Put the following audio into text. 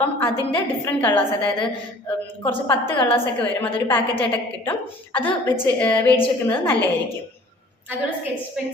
അപ്പം അതിന്റെ different colours, അതായത് കുറച്ച് 10 കളേഴ്സൊക്കെ വരും, അതൊരു പാക്കറ്റായിട്ടൊക്കെ കിട്ടും. അത് വെച്ച് മേടിച്ച് വെക്കുന്നത് നല്ലതായിരിക്കും. അതുപോലെ സ്കെച്ച്.